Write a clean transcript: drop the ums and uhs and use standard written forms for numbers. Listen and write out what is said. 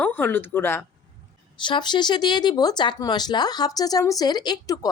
হলুদ গুঁড়া। সবশেষে দিয়ে দিব চাট মশলা হাফ চা চামচের একটু কম।